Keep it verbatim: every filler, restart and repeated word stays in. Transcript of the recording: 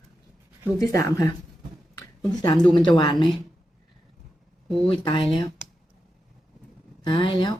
ลูกที่สามค่ะ ลูกที่สามดูมันจะหวานไหม โอ้ยตายแล้ว ตายแล้ว